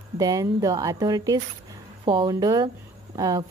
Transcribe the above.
Then the authorities found.